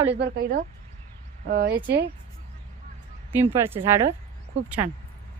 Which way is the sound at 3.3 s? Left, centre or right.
Centre.